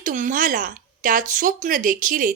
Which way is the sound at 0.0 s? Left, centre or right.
Right.